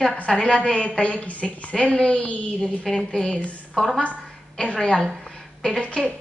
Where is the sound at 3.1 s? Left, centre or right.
Centre.